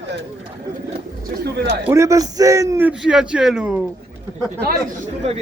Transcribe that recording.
300 daję. On jest bezcenny, przyjacielu. Daj stówę.